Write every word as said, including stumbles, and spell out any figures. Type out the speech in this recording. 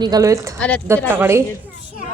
निघालोय दत्ताकडे.